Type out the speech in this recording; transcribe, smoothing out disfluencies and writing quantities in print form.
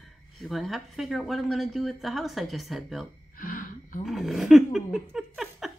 She's going, I have to figure out what I'm going to do with the house I just had built. Oh, no.